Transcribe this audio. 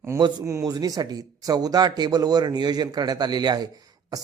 मोजणीसाठी 14 टेबलवर नियोजन करण्यात आलेले आहे.